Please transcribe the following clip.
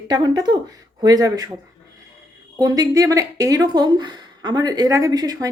1.5 ঘন্টা তো হয়ে যাবে সব। কোন দিক দিয়ে মানে এইরকম আমার এর আগে বিশেষ হয়নি।